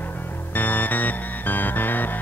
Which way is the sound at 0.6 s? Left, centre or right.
Left.